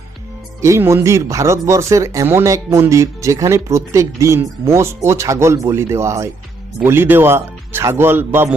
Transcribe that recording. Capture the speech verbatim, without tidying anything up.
এই মন্দির ভারতবর্ষের এমন এক মন্দির যেখানে প্রত্যেক দিন মোষ ও ছাগল বলি দেওয়া হয়। বলি দেওয়া ছাগল বা।